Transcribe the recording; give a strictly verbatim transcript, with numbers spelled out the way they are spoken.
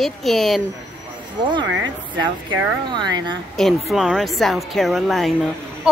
In Florence, South Carolina. In Florence, South Carolina.